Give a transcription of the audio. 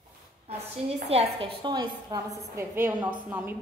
Antes de iniciar as questões, vamos escrever o nosso nome.